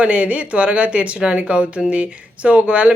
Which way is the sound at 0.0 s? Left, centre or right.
Right.